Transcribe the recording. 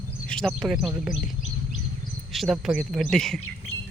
ಎಷ್ಟು ದಪ್ಪಾಗೈತೆ ನೋಡ್ರಿ ಬಡ್ಡಿ, ಎಷ್ಟು ದಪ್ಪಾಗೈತೆ ಬಡ್ಡಿ.